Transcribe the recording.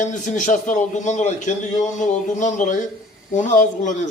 Kendisi nişastalı olduğundan dolayı, kendi yoğunluğu olduğundan dolayı unu az kullanıyoruz.